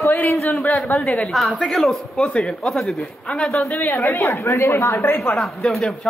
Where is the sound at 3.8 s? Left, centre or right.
Left.